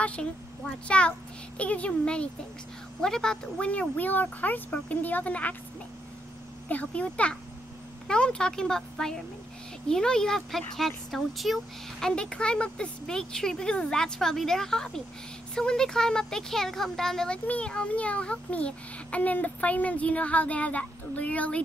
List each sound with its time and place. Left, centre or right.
0.0 s a child's voice: centre
6.7 s a child's voice: centre
12.1 s a child's voice: centre